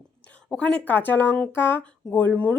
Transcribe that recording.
ওখানে কাঁচা লঙ্কা, গোলমরিচ।